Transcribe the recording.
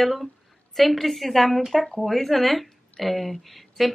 Sem precisar muita coisa, né? Sem